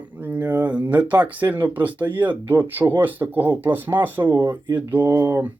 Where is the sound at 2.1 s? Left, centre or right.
Centre.